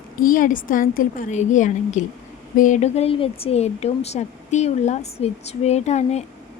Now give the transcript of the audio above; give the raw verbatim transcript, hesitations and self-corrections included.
ഈ അടിസ്ഥാനത്തിൽ പറയുകയാണെങ്കിൽ വേർഡുകളിൽ വെച്ച് ഏറ്റവും ശക്തിയുള്ള സ്വിച്ച് വേർഡാണ്.